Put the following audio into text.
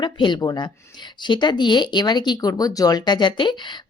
ফেলবো না। সেটা দিয়ে এবারে কি করব, জলটা যাতে